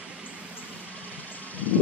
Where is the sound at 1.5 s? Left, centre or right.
Left.